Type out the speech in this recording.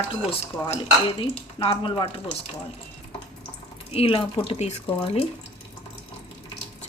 Water పోసుకోవాలి. ఏది normal water పోసుకోవాలి. ఇలా పొట్టు తీసుకోవాలి.